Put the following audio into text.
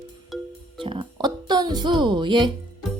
자, 어떤 수의